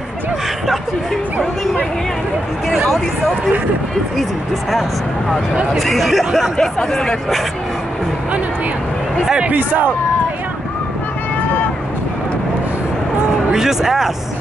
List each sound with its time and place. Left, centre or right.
4.2 s speech: centre
9.4 s speech: right
13.5 s speech: centre